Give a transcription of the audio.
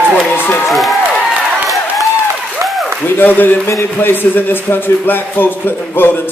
20th century. We know that in many places in this country, black folks couldn't vote.